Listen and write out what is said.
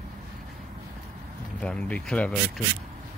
And then be clever to